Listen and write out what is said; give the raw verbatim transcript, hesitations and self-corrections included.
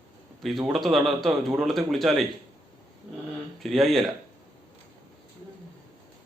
ഇപ്പം ഈ ചൂടത്ത് തണുത്ത ചൂടുവെള്ളത്തിൽ കുളിച്ചാലേ ഉം. ശരിയായില്ല.